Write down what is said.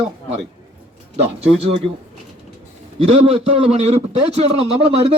മാറി. ഇതാ ചോദിച്ചു നോക്കൂ. ഇതേപോലെ ഇത്രയുള്ള പണി ഒരു തേച്ച് ഇടണം. നമ്മളെ മരുന്ന്.